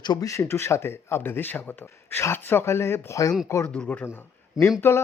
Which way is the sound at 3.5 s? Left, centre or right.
Left.